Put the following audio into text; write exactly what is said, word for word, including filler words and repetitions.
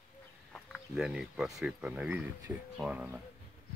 Для них посыпана, видите, вон она.